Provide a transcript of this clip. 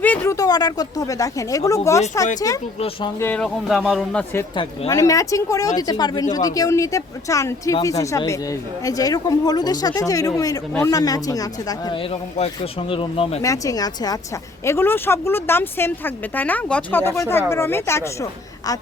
খুবই দ্রুত অর্ডার করতে হবে। দেখেন এগুলো গজ থাকছে, টুকরোর সঙ্গে এরকম জামার ওড়না সেট থাকবে, মানে ম্যাচিং করেও দিতে পারবেন যদি কেউ নিতে চান থ্রি পিস হিসাবে। এই যে এরকম হলুদের সাথে যে এরকম ওড়না ম্যাচিং আছে, দেখেন এরকম কয়েকটার সঙ্গে ওড়নাও ম্যাচিং আছে। আচ্ছা, এগুলো সবগুলোর দাম সেম থাকবে তাই না? গজ কত করে থাকবে রমিত? 100।